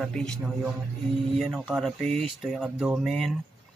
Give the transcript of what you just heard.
Carapace, no? Yan ang carapace, ito yung abdomen.